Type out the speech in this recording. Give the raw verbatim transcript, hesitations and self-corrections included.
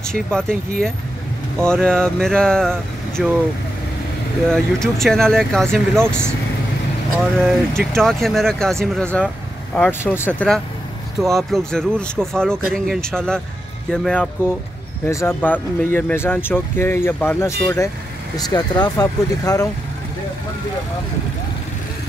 अच्छी बातें की है। और मेरा जो यूट्यूब चैनल है काजिम व्लॉग्स और टिकटॉक है मेरा काजिम रज़ा आठ सौ सत्रह, तो आप लोग ज़रूर उसको फॉलो करेंगे इंशाल्लाह। ये मैं आपको मेज़ा ये मेज़ान चौक के ये बारनस रोड है, इसके अतराफ़ आपको दिखा रहा हूँ।